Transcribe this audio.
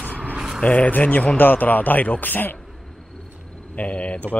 全日本ダートラー第6戦。どこ